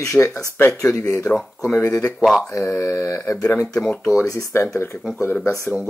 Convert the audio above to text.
Specchio di vetro, come vedete qua, è veramente molto resistente, perché comunque dovrebbe essere un